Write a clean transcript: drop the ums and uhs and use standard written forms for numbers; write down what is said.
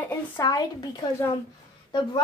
Inside because the